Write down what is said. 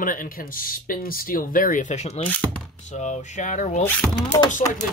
And can spin steel very efficiently. So Shatter will most likely